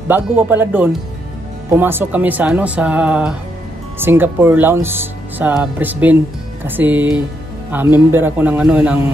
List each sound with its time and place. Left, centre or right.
0.1 s speech: centre